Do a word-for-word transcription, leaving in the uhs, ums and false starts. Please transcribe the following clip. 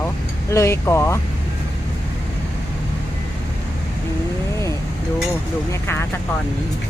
เลยก่อ นี่ดูดูแม่ค้าซะก่อน